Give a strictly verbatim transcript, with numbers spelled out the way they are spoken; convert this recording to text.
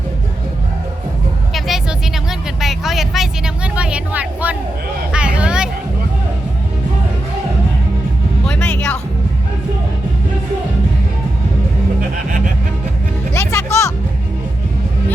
เก็บใจสูสีน้ำเงินขึ้นไป เขาเห็นไฟสีน้ำเงินว่าเห็นหอดคนไอ้เอ้ย โอ้ยไม่เกี่ยว Let's go.